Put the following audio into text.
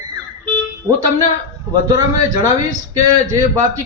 હું તમને વધારામાં જણાવીશ કે જે બાપજી.